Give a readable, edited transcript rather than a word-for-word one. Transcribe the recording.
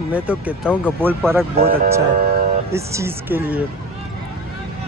मैं तो कहता हूँ गबोल पार्क बहुत अच्छा है इस चीज़ के लिए।